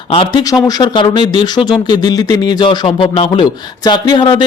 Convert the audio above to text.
আর্থিক সমস্যার কারণে 150 জনকে দিল্লিতে নিয়ে যাওয়া সম্ভব না হলেও চাকরিহারাদের।